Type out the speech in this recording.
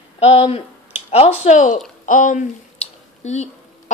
Also,